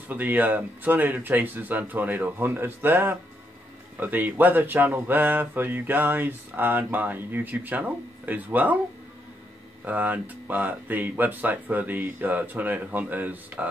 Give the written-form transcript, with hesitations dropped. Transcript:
For the Tornado Chasers and Tornado Hunters there, the Weather Channel there for you guys, and my YouTube channel as well, and the website for the Tornado Hunters.